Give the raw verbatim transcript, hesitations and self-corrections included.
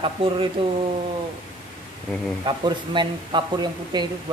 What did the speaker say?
Kapur itu, Mhm. kapur semen, kapur yang putih itu.